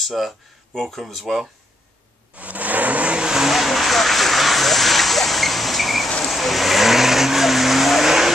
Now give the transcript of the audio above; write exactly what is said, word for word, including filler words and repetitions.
Uh, welcome as well.